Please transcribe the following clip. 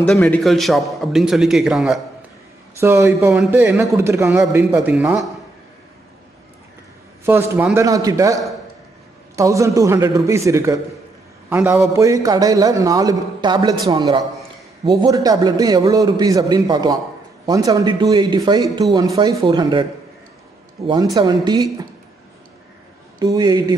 The medical shop அப்படின்னு சொல்லி கேட்குறாங்க. ஸோ இப்போ வந்துட்டு என்ன கொடுத்துருக்காங்க அப்படின்னு பார்த்தீங்கன்னா, ஃபர்ஸ்ட் வந்தனா கிட்ட 1200 ருபீஸ் இருக்குது. அண்ட் அவள் போய் கடையில் நாலு டேப்லெட்ஸ் வாங்குறா. ஒவ்வொரு டேப்லெட்டும் எவ்வளோ ருபீஸ் அப்படின்னு பார்க்கலாம். 170, 285, 215, 400. 170, 280.